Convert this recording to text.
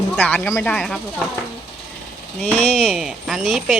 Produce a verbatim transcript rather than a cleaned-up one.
จานก็ไม่ได้นะครับทุกคน นี่ อันนี้เป็น